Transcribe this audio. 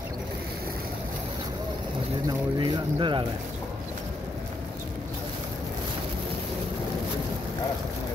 और लेना वो भी अंदर आ रहा है।